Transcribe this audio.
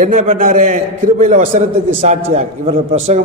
என்ன பண்ணாரு? கிருபையில வசனத்துக்கு சாட்சியாக இவர்கள் பிரசங்கம்.